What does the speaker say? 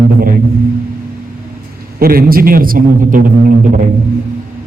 എന്ത് പറയും? ഒരു എഞ്ചിനീയർ സമൂഹത്തോട് നിങ്ങൾ എന്ത് പറയും?